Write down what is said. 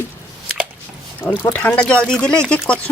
অল্প ঠান্ডা জল দিয়ে দিলে এই যে কত।